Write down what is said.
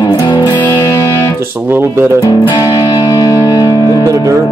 Just a little bit of dirt.